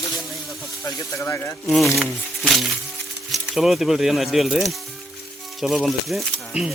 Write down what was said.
ಹಿಂಗೆ ಸ್ವಲ್ಪ ಕಳ್ಗೆ ತೆಗ್ದಾಗ. ಹ್ಞೂ ಹ್ಞೂ ಹ್ಞೂ ಚಲೋ ಐತಿ ಬಿಡ್ರಿ, ಏನು ಅಡ್ಡಿ ಅಲ್ರಿ, ಚಲೋ ಬಂದೈತಿ.